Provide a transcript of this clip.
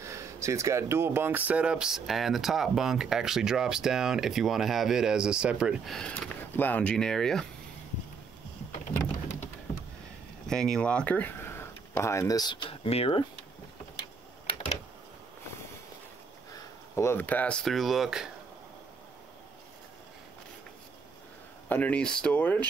See, it's got dual bunk setups, and the top bunk actually drops down if you want to have it as a separate lounging area. Hanging locker behind this mirror. I love the pass-through look. Underneath storage.